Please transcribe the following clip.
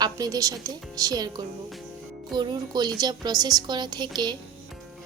আপনাদের সাথে শেয়ার করব। গরুর কলিজা প্রসেস করা থেকে।